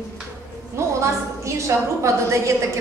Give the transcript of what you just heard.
Ну, у нас інша група додає таке.